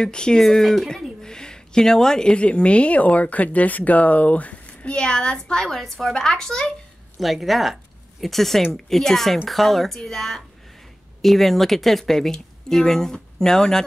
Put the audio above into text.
Cute. You know what? Is it me or could this go? Yeah, that's probably what it's for. But actually, like that. It's the same. It's the same color. I would do that. Even look at this, baby. No, even no, not.